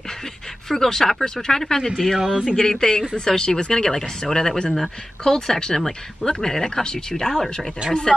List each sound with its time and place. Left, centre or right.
0.7 s speech: centre
1.8 s speech: centre
2.1 s speech: centre
2.5 s speech: centre
3.9 s speech: centre
7.2 s speech: centre